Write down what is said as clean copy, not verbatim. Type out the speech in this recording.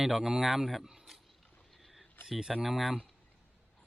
ดอกงามๆนะครับ สีสันงามๆ